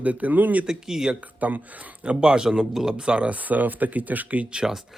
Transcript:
Ну, не такі, як там бажано було б зараз в такий тяжкий час.